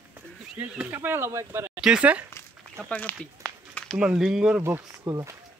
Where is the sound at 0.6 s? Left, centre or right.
Right.